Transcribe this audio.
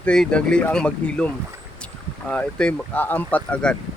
Ito'y dagliang maghilom. Ito'y mag-aampat agad.